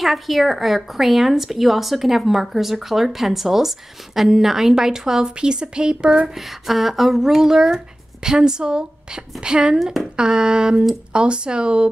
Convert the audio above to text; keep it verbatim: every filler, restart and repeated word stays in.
Have here are crayons, but you also can have markers or colored pencils, a nine by twelve piece of paper, uh, a ruler, pencil, pen, um, also.